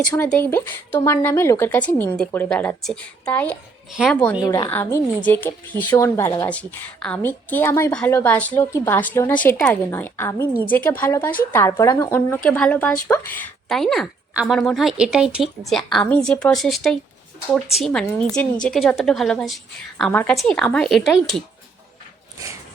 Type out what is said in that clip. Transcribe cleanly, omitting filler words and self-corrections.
পেছনে দেখবে তোমার নামে লোকের কাছে নিন্দে করে বেড়াচ্ছে। তাই হ্যাঁ বন্ধুরা, আমি নিজেকে ভীষণ ভালোবাসি। আমি কে আমায় ভালোবাসলো কি বাসলো না সেটা আগে নয়, আমি নিজেকে ভালোবাসি, তারপর আমি অন্যকে ভালোবাসবো, তাই না? আমার মনে হয় এটাই ঠিক যে আমি যে প্রসেসটাই করছি, মানে নিজে নিজেকে যতটা ভালোবাসি, আমার কাছে আমার এটাই ঠিক।